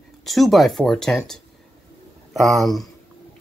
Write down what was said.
2x4 tent.